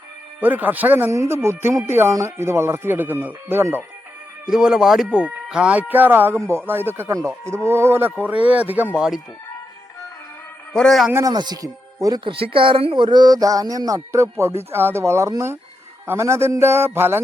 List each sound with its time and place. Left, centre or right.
0.3 s speech: right
1.1 s a man's voice: right
4.4 s speech: centre
5.9 s speech: right
7.1 s a man's voice: right
8.2 s speech: centre
9.0 s speech: centre
10.8 s a man's voice: centre
11.3 s speech: right
12.2 s a man's voice: right